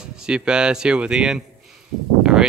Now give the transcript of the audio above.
Steve Badass here with Ian. All right.